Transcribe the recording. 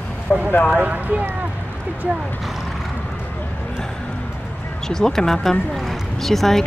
9. Yeah, good job. She's looking at them. She's like,